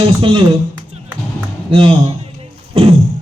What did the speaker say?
పుష్పంలో.